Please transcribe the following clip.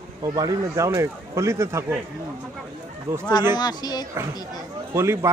ও, বাড়ি में जाओ नहीं, খলিতে থাকো। दोस्तों, ये 12 মাসই এই খলিতে। খলি।